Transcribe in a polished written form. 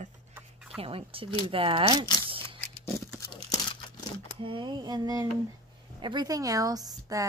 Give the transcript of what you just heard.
Can't wait to do that. Okay, and then everything else that